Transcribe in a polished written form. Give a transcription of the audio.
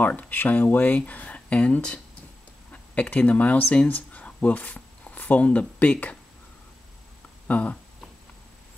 Shy away, and actin and myosins will form the big.